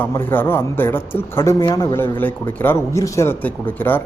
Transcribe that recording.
அமர்கிறாரோ அந்த இடத்தில் கடுமையான விளைவுகளை கொடுக்கிறார், உயிர் சேதத்தை கொடுக்கிறார்.